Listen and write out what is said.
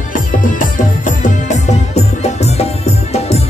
(no speech)